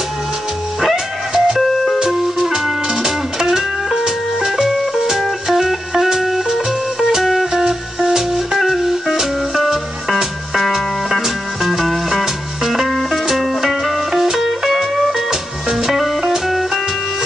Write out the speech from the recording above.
(no speech)